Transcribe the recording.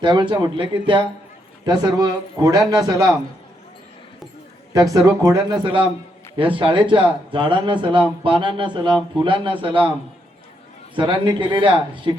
त्यावेळच्या म्हटलं की त्या त्या सर्व खोड्यांना सलाम, त्या सर्व खोड्यांना सलाम, या शाळेच्या झाडांना सलाम, पानांना सलाम, फुलांना सलाम, सरांनी केलेल्या.